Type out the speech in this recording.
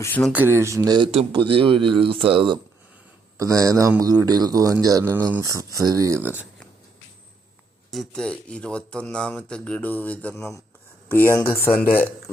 വിഷ്ണു ക്രിയേഷന്റെ ഏറ്റവും പുതിയ വീഡിയോയിലേക്ക് സ്വാഗതം. അപ്പം നേരെ നമുക്ക് വീഡിയോയിലേക്ക് പോകാൻ ചാനലൊന്ന് സബ്സ്ക്രൈബ് ചെയ്തത്. രാജ്യത്തെ 21-ാമത്തെ ഗഡു വിതരണം PM കിസാന്റെ.